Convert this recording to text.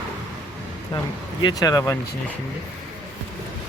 Tamam, geç arabanın içine şimdi.